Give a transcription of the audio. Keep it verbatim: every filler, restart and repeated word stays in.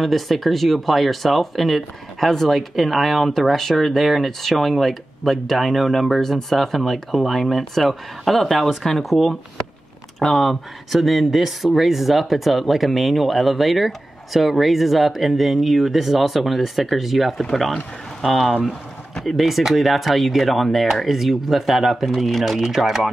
Of the stickers you apply yourself, and it has like an Ion Thresher there, and it's showing like like dyno numbers and stuff and like alignment. So I thought that was kind of cool. Um, so then this raises up. It's a like a manual elevator. So it raises up, and then you, this is also one of the stickers you have to put on. Um, basically that's how you get on there, is you lift that up and then, you know, you drive on.